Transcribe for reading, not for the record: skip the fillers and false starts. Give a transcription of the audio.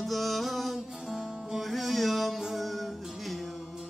Uyuyamıyorum.